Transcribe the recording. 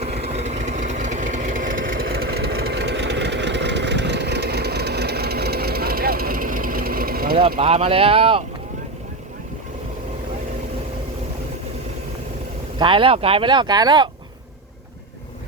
มาแล้วปลามาแล้ว กายแล้วกายไปแล้วกายแล้ว